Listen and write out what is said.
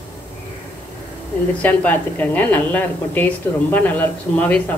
வெந்துருச்சான்னு பார்த்துக்கோங்க. நல்லாயிருக்கும், டேஸ்ட்டு ரொம்ப நல்லாயிருக்கும். சும்மாவே.